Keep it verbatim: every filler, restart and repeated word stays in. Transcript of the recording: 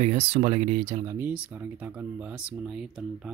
Oke guys, kembali lagi di channel kami. Sekarang kita akan membahas mengenai tentang